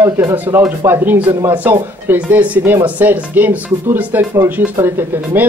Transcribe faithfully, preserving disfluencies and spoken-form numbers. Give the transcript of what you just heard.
Internacional de quadrinhos, animação, três D, cinema, séries, games, culturas e tecnologias para entretenimento.